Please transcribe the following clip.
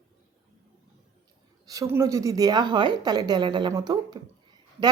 শুকনো যদি দেয়া হয় তাহলে ডেলা ডেলা মতো।